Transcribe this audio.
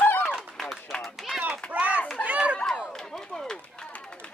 Nice shot. Beautiful. Boom, boom.